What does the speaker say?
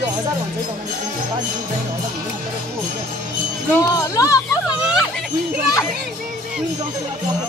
हजार भन्छ है तपाईँले, 5 दिन चाहिँ हजार भन्दै तर को हो क्या? ल ल। क्विन जङ्सनमा।